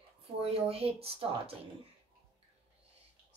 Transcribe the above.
For your head starting.